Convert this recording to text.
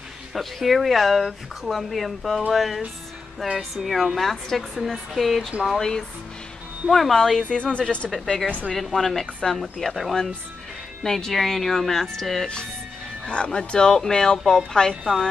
Up here we have Colombian boas. There are some Uromastix in this cage, mollies, more mollies. These ones are just a bit bigger, so we didn't want to mix them with the other ones. Nigerian Uromastix, adult male ball python.